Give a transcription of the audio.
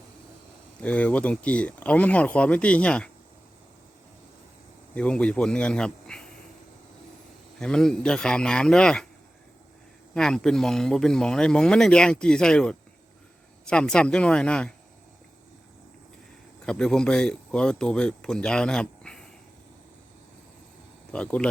เออว่าตรงจี้เอามันหอดขอบไม่ตี้เฮีย นี่ผมก็จะพ่นเหมือนกันครับ ให้มันอย่าขามน้ำเด้อ งามเป็นหมองบ่เป็นหมองได้หมองมันแดงๆจี้ใส่รถ ซ้ำๆจังหน่อยนะ ครับเดี๋ยวผมไปขอตัวไปพ่นยาวนะครับ ฝากกดไล